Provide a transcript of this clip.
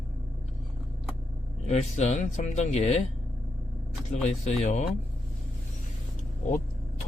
열선 3단계 들어가 있어요.